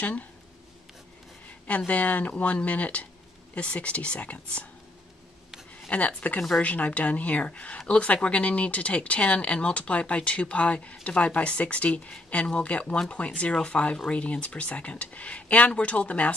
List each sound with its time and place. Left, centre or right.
0.0 s speech: left
1.9 s speech: left
5.9 s speech: left